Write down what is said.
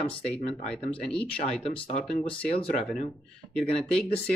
Statement items, and each item, starting with sales revenue, you're going to take the